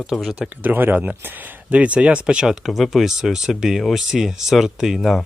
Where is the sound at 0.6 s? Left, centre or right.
Right.